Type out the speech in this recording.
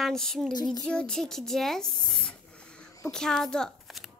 Yani şimdi video çekeceğiz. Bu kağıdı.